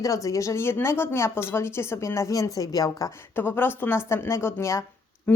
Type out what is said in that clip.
Drodzy, jeżeli jednego dnia pozwolicie sobie na więcej białka, to po prostu następnego dnia